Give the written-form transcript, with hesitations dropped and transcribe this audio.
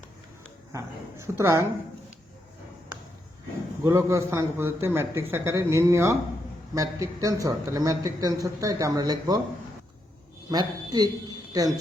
হ্যাঁ, সুতরাং গোলকীয় স্থানাঙ্ক পদ্ধতিতে ম্যাট্রিক্স আকারে নির্ণেয় ম্যাট্রিক টেন্সর। তাহলে ম্যাট্রিক টেন্সরটা এটা আমরা লিখব ম্যাট্রিক।